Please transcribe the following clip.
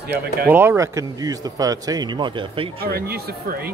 The other game. Well, I reckon use the 13. You might get a feature. Oh, and use the 3.